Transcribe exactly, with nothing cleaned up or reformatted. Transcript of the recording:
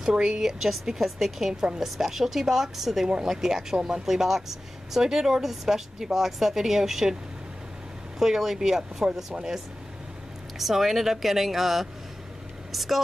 Three just because they came from the specialty box, so they weren't like the actual monthly box. So I did order the specialty box. That video should clearly be up before this one is. So I ended up getting a Skull.